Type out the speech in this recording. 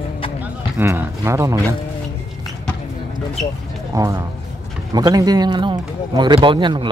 Marunong yan. Bunso. Oh. Magaling din yung ano, mag-rebound yan.